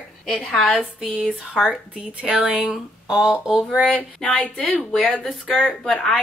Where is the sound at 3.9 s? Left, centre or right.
Left.